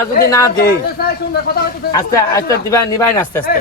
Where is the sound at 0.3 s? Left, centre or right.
Centre.